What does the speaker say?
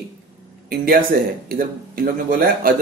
India से है। इधर इन लोग ने बोला है।